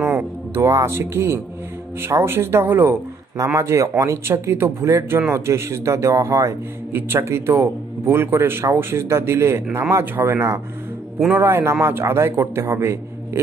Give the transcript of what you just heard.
দোয়া আছে কি? সাহু সেজদা হলো নামাজে অনিচ্ছাকৃত ভুলের জন্য যে সেজদা দেওয়া হয়। ইচ্ছাকৃত ভুল করে সাহু সেজদা দিলে নামাজ হবে না, পুনরায় নামাজ আদায় করতে হবে।